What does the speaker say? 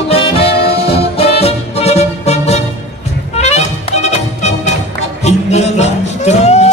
In der Land.